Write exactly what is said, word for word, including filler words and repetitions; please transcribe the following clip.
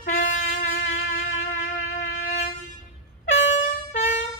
(no speech)